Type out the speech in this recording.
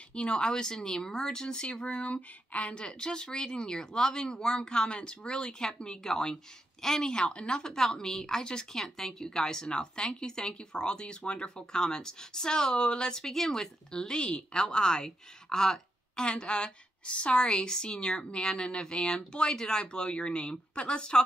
You know, I was in the emergency room, and just reading your loving, warm comments really kept me going. Anyhow, enough about me. I just can't thank you guys enough. Thank you, thank you for all these wonderful comments. So let's begin with Lee, L-I. Sorry, Senior Man in a Van. Boy, did I blow your name. But let's talk